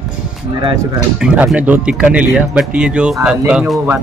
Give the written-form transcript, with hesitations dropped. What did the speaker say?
मेरा आ चुका है। आपने दो टिक्का नहीं लिया, बट ये जो लेंगे वो बाद।